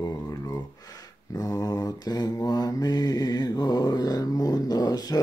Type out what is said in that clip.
No tengo amigos, el mundo.